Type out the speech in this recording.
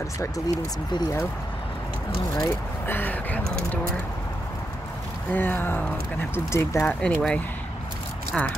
Got to start deleting some video. All right. Come on, door. Oh, I'm gonna have to dig that anyway. Ah,